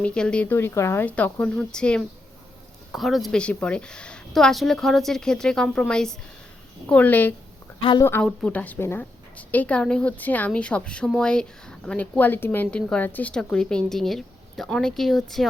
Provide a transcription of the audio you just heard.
Chemical দিয়ে তৈরি করা হয়, তখন হচ্ছে খরচ বেশি পড়ে। তো আসলে খরচের ক্ষেত্রে কম্প্রোমাইজ করলে ভালো আউটপুট আসবে না। এই কারণে হচ্ছে আমি সবসময় মানে কোয়ালিটি মেনটেন করার চেষ্টা করি পেন্টিংয়ের। তো অনেকেই হচ্ছে।